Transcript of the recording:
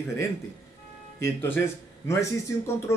Diferente. Y entonces no existe un control.